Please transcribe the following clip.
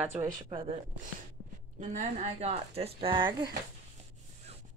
Graduation present. And then I got this bag.